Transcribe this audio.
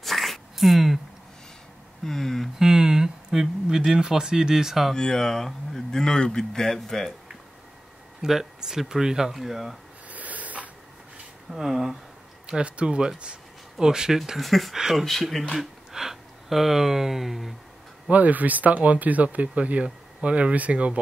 We didn't foresee this, huh? Yeah, I didn't know it would be that bad. That slippery, huh? Yeah. I have two words. Oh shit. Oh shit, indeed. What if we stuck one piece of paper here on every single box?